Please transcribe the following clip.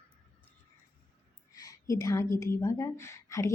ಇದು ಆಗಿದೆ. ಇವಾಗ ಅಡುಗೆ.